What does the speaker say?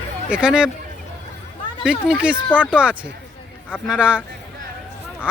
এখানে পিকনিক স্পটও আছে, আপনারা।